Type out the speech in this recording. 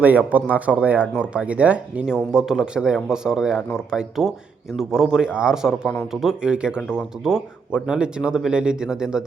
74,200 ರೂಪಾಯಿ ಆಗಿದೆ. ನಿನ್ನೆ 9,80,200 ರೂಪಾಯಿ ಇತ್ತು. ಇಂದು ಬರೋಬ್ಬರಿ 6,000 ರೂಪಾಯಿ ಅನ್ನುವಂಥದ್ದು ಇಳಿಕೆ ಕಂಡಿರುವಂಥದ್ದು. ಒಟ್ಟಿನಲ್ಲಿ ಚಿನ್ನದ ಬೆಲೆಯಲ್ಲಿ ದಿನದಿಂದ.